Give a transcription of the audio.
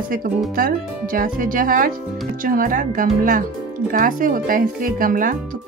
से कबूतर, जा से जहाज। बच्चों हमारा गमला, गा से होता है इसलिए गमला, तो।